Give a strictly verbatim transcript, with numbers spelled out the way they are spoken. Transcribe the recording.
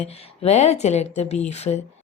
വേറെ ചിലയിടത്ത് ബീഫ്.